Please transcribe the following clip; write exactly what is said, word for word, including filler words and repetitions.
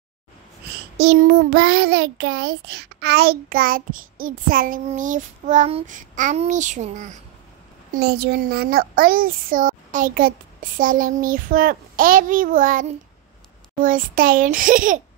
Eid Mubarak, guys. I got Eid salami from Amishuna. Mejunana also. I got salami from everyone. Was tired.